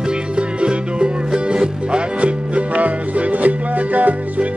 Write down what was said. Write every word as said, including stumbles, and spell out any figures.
Me through the door. I took the prize with two black eyes, with.